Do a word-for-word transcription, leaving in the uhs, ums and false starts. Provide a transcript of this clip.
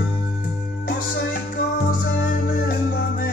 Ho sei cose nella mente.